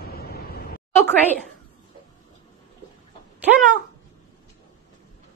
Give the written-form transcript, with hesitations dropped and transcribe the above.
Go crate. Kennel.